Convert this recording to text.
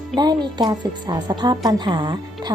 ได้มีการศึกษาสภาพปัญหา